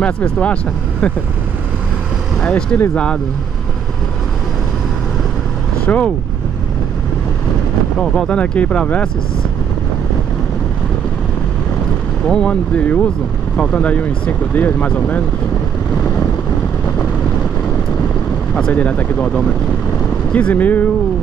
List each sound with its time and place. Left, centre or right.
0.0 s speech: centre
2.7 s speech: centre
5.9 s speech: centre
8.0 s speech: centre
12.3 s speech: centre
18.7 s speech: centre